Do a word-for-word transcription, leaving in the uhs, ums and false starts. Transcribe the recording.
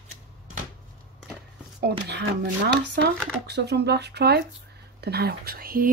Och den här Munasa, också från Blush Tribe. Den här är också helt.